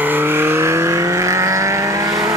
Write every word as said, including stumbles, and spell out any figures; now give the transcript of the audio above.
(no speech)